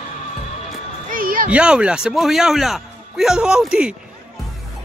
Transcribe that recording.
Y habla, se mueve y habla. Cuidado, Bauti.